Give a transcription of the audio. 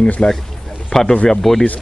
It's like part of your body.